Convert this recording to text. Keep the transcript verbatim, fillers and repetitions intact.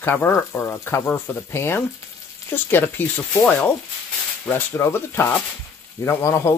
Cover or a cover for the pan. Just get a piece of foil, rest it over the top. You don't want to hold